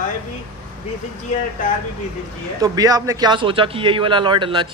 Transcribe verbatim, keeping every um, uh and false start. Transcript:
भी बीस इंची है, टायर भी बीस इंची है। तो भैया आपने क्या सोचा कि यही वाला अलॉय डलना चाहिए?